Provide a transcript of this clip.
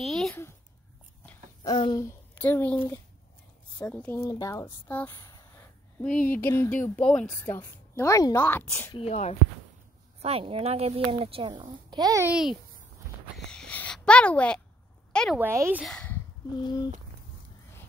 Doing something about stuff. We're gonna do boring stuff. No, we're not. We are. Fine, you're not gonna be on the channel. Okay. By the way, anyways,